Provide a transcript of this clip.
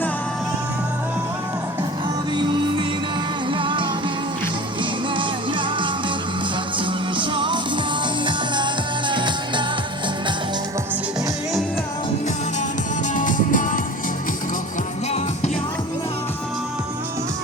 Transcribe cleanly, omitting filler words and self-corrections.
А він і не гляне, і не гляне, ти танцюєш одна, на-на-на-на-на, на губах слідина, на-на-на-на-на, від кохання п'яна.